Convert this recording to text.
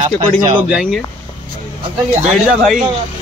उसके अकॉर्डिंग हम लोग जाएंगे। बैठ जा भाई।